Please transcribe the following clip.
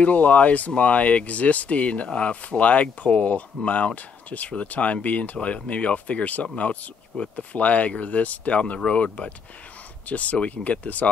Utilize my existing flagpole mount just for the time being until maybe I'll figure something out with the flag or this down the road, but just so we can get this